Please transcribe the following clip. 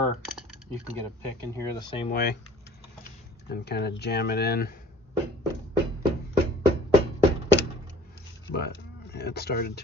Or you can get a pick in here the same way and kind of jam it in. But it started to.